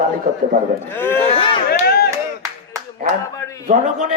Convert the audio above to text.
করতে পারবে না। জনগণের।